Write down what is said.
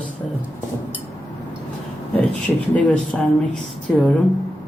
Evet, şu şekilde göstermek istiyorum.